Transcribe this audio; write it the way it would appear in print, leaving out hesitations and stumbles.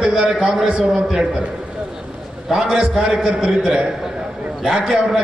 ಇದ್ದಾರೆ ಕಾಂಗ್ರೆಸ್ ಅವರು ಅಂತ ಹೇಳ್ತಾರೆ. ಕಾಂಗ್ರೆಸ್ ಕಾರ್ಯಕರ್ತರಿದ್ರೆ ಯಾಕೆ ಅವ್ರನ್ನ